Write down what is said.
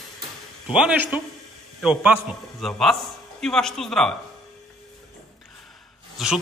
Това нещо е опасно за вас и вашето здраве. Защото